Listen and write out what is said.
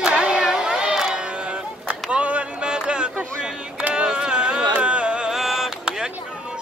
طه المدد والجاه. يكنو.